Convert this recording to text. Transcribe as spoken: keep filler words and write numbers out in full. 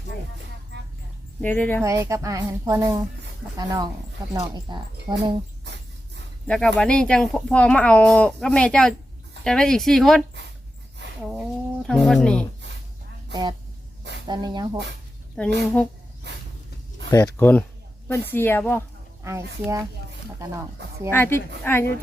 เดี๋ยวเดี๋ยวเดี๋ยว ข่อยกับอายหันพ่อหนึ่งแล้วก็น้องกับน้องอีกอะพ่อหนึ่ง แล้วก็วันนี้จังพพอมาเอากับแม่เจ้าจังได้อีกสี่คน โอ้ทั้งหมดนี่ แปดตอนนี้ยังหก ตอนนี้ยังหก แปดคน เพิ่นเสียบ่ อายเสียแล้วก็น้องก็เสีย อายที่อายอยู่